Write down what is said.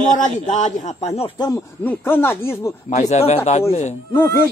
Moralidade, rapaz. Nós estamos num canalismo. Mas é verdade coisa. Mesmo. Não vem.